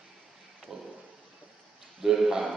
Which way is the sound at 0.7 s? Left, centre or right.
Centre.